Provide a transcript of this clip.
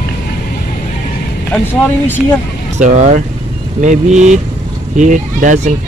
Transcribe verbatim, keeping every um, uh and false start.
I'm sorry, monsieur. Sir, maybe he doesn't.